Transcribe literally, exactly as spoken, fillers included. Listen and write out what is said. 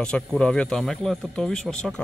Saka, kurā vietā meklēt, tad to visu var sakārtot.